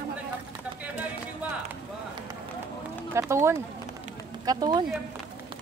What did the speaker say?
กับเกมแรกที่ชื่อว่า การ์ตูน การ์ตูน